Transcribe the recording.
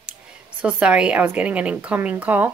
So sorry, I was getting an incoming call.